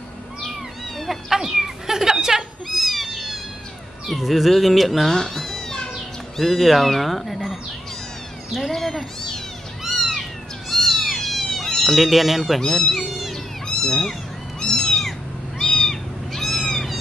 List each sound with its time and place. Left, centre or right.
1.3 s cat: centre
2.8 s cat: centre
4.1 s speech: centre
8.6 s speech: centre
9.8 s cat: centre
12.0 s speech: centre
12.6 s speech: centre
12.9 s cat: centre
13.7 s cat: centre